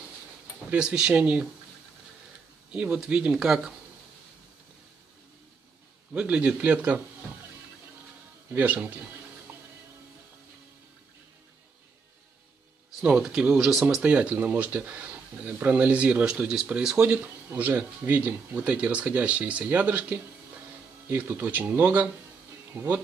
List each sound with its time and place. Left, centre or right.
0.7 s speech: centre
2.7 s speech: centre
3.3 s speech: centre
6.1 s speech: centre
8.5 s speech: right
13.3 s speech: centre